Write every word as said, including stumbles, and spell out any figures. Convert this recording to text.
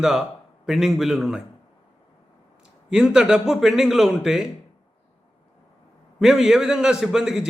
Pending బిల్లులు ఉన్నాయి. ఇంత డబ్బు పెండింగ్లో ఉంటే మేము ఏ విధంగా సిబ్బందికి